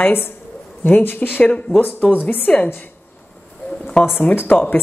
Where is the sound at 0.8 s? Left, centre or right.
Left.